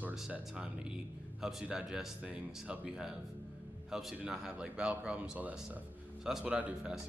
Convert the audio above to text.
Sort of set time to eat. Helps you digest things, helps you to not have like bowel problems, all that stuff. So that's what I do fasting.